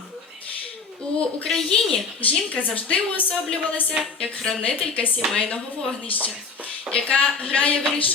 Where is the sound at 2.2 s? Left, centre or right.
Left.